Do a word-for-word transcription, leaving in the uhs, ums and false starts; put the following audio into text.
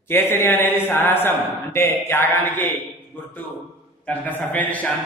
కేసరి అనేది సాహసం అంటే త్యాగానికి గుర్తు. తర్వాత సఫేద్ శాంతి.